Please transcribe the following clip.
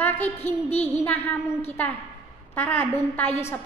Bakit hindi hinahamon kita? Tara, doon tayo sa